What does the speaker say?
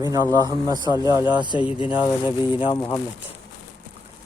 Allahümme salli ala seyyidina ve nebiyyina Muhammed.